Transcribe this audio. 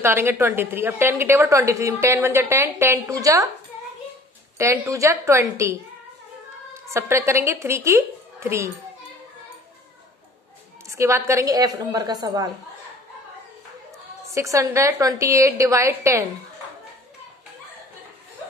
उतारेंगे 23। अब 10 की टेबल 23, 10 1 जा 10, 10 2 जा 10 2 जा 20। सब्ट्रैक्ट करेंगे 3 की 3। इसके बाद करेंगे एफ नंबर का सवाल, 628 डिवाइड 10।